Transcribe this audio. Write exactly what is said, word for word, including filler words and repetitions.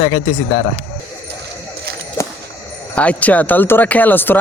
দেখাইতেছি, দাঁড়া। আচ্ছা, তাহলে তোরা খেলস, তোরা।